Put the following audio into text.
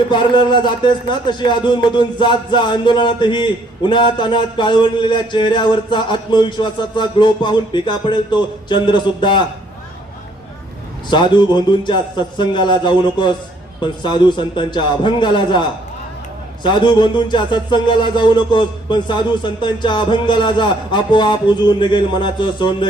पार्लरला जातेस ना, तशी अधून मधून जात जा आंदोलनातही. उन्हात अनात काळवंडलेल्या चेहऱ्यावरचा आत्मविश्वासाचा ग्लो पाहून फिका पडेल तो चंद्र सुद्धा. साधू भोंदूंच्या सत्संगाला जाऊ नकोस, पण साधू संतांच्या अभंगाला जा. साधू बंधूंच्या सत्संगाला जाऊ नकोस, पण साधू संतांच्या अभंगाला जा. आपोआप उजवून निघेल मनाचं सौंदर्य.